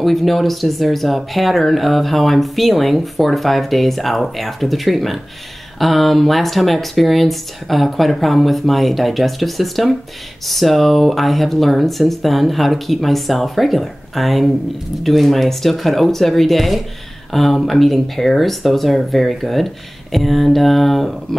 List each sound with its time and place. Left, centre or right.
0.0 s speech: centre